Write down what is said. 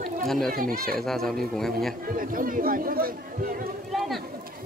Ngăn nữa thì mình sẽ ra giao lưu cùng em nha.